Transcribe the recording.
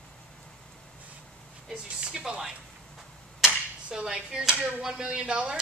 Is you skip a line. So like here's your $1 million.